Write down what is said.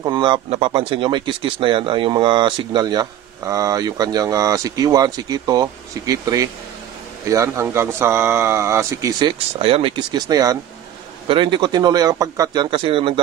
Kung napapansin nyo, may kiskis na yan, yung mga signal niya. Yung kanyang CK1, CK2, CK3, ayan, hanggang sa CK6. Ayan, may kiskis na yan. Pero hindi ko tinuloy ang pag-cut yan kasi.